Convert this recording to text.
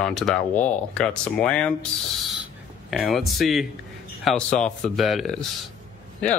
Onto that wall. Got some lamps, and let's see how soft the bed is. Yeah,